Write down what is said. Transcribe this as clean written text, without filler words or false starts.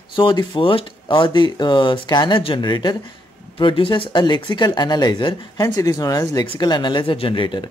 So the first or the scanner generator produces a lexical analyzer, hence it is known as lexical analyzer generator.